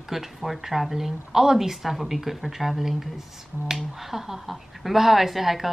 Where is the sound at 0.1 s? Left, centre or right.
Centre.